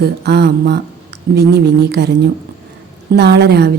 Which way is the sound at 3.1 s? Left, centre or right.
Right.